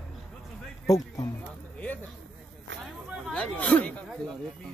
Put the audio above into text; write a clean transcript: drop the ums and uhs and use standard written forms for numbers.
Puta madre.